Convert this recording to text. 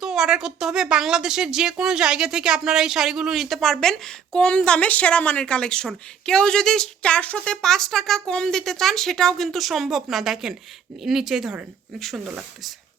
Order করতে হবে। বাংলাদেশের যে কোনো জায়গা থেকে আপনারা এই শাড়িগুলো নিতে পারবেন কম দামে সেরা মানের কালেকশন। কেউ যদি 400-তে 5 টাকা কম দিতে চান, সেটাও কিন্তু সম্ভব না। দেখেন, নিচেই ধরেন, অনেক সুন্দর লাগতেছে।